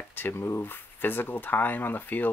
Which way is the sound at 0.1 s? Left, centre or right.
Left.